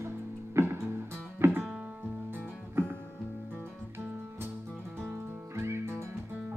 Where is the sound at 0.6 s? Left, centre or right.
Right.